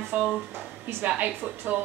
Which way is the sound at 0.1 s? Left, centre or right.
Right.